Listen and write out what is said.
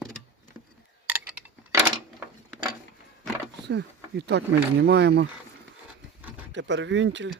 Все. І так ми знімаємо. Тепер вентиль.